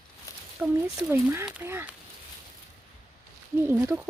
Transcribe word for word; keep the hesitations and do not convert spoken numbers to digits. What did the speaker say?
ตรงนี้สวยมากเลยอะ มีอีกนะทุกคน